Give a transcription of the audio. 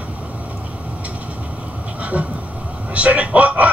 何してんねん、おいおい。